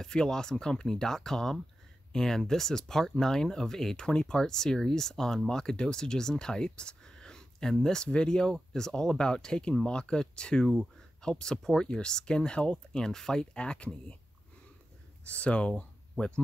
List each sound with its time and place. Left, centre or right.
0.0 s speech: centre
15.2 s speech: left